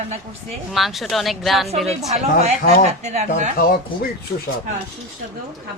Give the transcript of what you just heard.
রান্না করছে। মাংসটা অনেক গ্রান বেরোচ্ছে। ভালো হয় তার হাতের রান্না। তার খাওয়া খুবই সুস্বাদু। হ্যাঁ, সুস্বাদু।